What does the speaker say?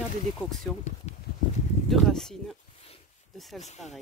Des décoctions de racines de salsepareille.